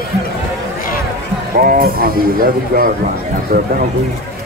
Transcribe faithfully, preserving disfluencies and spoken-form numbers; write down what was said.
Ball on the eleven yard line after a penalty.